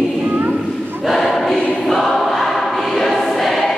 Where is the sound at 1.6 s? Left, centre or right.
Left.